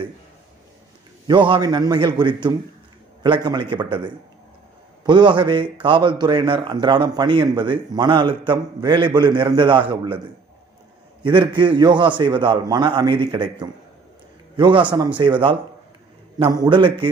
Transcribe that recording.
யோகாவின் நன்மைகள் குறித்தும் விளக்கமளிக்கப்பட்டது. பொதுவாகவே காவல்துறையினர் அன்றாடம் பணி என்பது மன அழுத்தம், வேலைபளு நிறைந்ததாக உள்ளது. இதற்கு யோகா செய்வதால் மன அமைதி கிடைக்கும். யோகாசனம் செய்வதால் நம் உடலுக்கு.